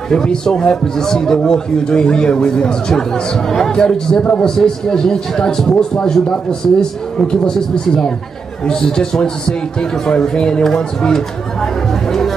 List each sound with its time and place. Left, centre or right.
0.1 s a man's voice: centre